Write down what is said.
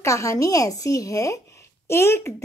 कहानी ऐसी है, एक।